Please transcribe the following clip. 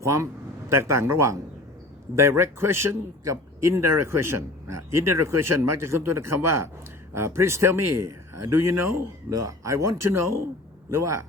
ຄວາມແຕກຕ່າງລະຫວ່າງ direct question ກັບ indirect question ນະ. Indirect question ມັກຈະຂຶ້ນຕົ້ນດ້ວຍຄຳວ່າ "Please tell me, do you know" ຫຼື "I want to know" ຫຼືວ່າ